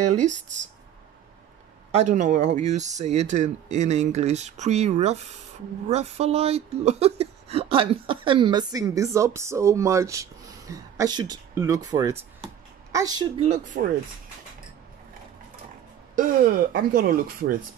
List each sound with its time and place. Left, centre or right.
0.0 s speech: right
1.9 s speech: right
16.2 s speech: right